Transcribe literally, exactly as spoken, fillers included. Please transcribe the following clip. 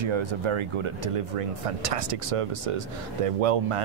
N G Os are very good at delivering fantastic services. They're well managed.